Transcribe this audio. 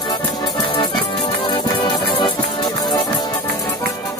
(no speech)